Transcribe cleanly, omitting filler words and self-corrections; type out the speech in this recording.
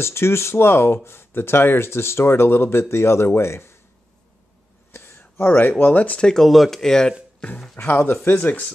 Is too slow, the tires distort a little bit the other way. All right, well, let's take a look at how the physics